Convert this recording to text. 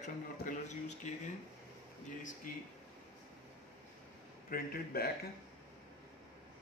और colours use किए गए हैं। ये इसकी प्रिंटेड बैक है।